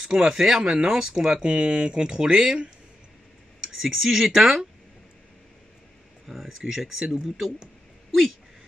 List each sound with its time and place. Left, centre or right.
0.0 s speech: centre
3.6 s speech: centre
6.2 s speech: centre
7.6 s a sound: centre